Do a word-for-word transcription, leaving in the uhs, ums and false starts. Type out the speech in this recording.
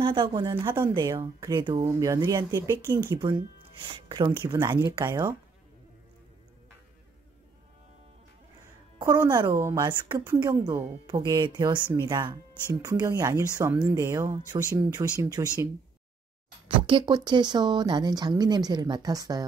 하다고는 하던데요. 그래도 며느리한테 뺏긴 기분, 그런 기분 아닐까요? 코로나로 마스크 풍경도 보게 되었습니다. 진 풍경이 아닐 수 없는데요. 조심 조심 조심. 부케꽃에서 나는 장미 냄새를 맡았어요.